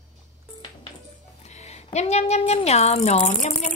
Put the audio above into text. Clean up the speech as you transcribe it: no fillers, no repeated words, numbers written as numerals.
냠냠냠냠냠 냠냠.